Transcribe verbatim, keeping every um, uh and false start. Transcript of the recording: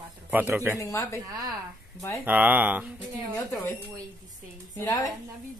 ¿Cuatro qué? Tienen más, ve. Ah. Vaya. Ah. Aquí viene otro, ve. Mira, ve.